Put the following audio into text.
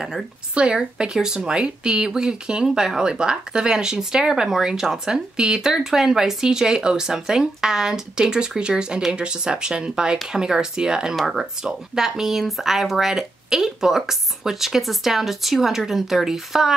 Slayer by Kiersten White, The Wicked King by Holly Black, The Vanishing Stair by Maureen Johnson, The Third Twin by CJ O something, and Dangerous Creatures and Dangerous Deception by Kami Garcia and Margaret Stohl. That means I've read 8 books, which gets us down to 235.